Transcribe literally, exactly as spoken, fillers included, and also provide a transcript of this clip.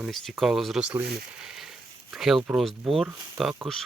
Не стікало з рослини. Хелпрост бор також.